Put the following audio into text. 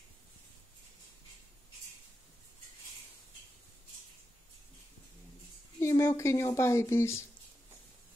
You milking your babies?